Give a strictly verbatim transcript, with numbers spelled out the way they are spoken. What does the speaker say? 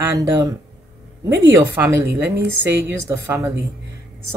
And um, maybe your family, let me say, use the family.